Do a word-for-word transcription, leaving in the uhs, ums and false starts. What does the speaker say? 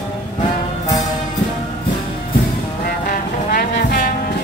(no speech)